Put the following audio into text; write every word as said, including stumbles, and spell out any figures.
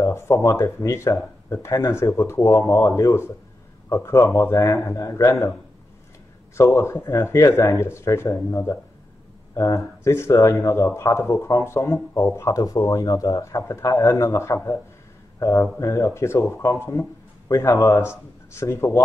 The formal definition, the tendency for two or more alleles occur more than and random. So uh, here's an illustration. You know the uh, this uh, you know the part of a chromosome or part of you know the haplotype, uh, no, the haplotype, uh, a piece of chromosome. We have a S N P one.